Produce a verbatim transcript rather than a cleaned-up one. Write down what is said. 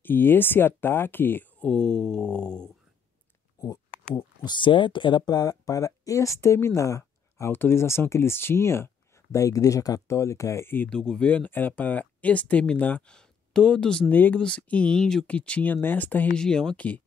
E esse ataque, o, o, o, o certo era pra, para exterminar. A autorização que eles tinham da Igreja Católica e do governo era para exterminar todos os negros e índios que tinha nesta região aqui.